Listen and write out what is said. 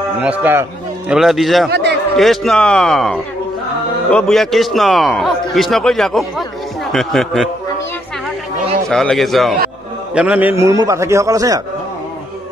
নমস্কাৰ। এইফালে দিছে কৃষ্ণ। অ বুঢ়া কৃষ্ণ, কৃষ্ণ কৈ দিয়া আকৌ। চাহ লাগি আছে। অ, ইয়াত মানে মূল মূল পাঠকীসকল আছে ইয়াত।